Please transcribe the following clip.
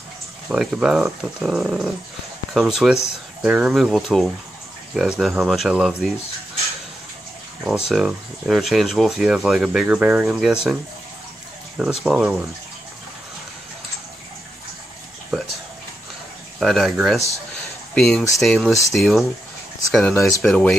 Like about, comes with bearing removal tool. You guys know how much I love these. Also, interchangeable if you have like a bigger bearing, I'm guessing, and a smaller one. But I digress. Being stainless steel, it's got a nice bit of weight.